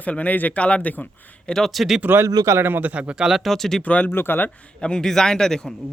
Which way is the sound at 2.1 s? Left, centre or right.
Right.